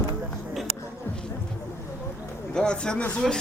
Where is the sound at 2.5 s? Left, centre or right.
Centre.